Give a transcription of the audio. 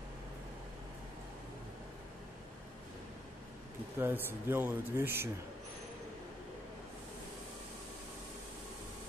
Китайцы делают вещи.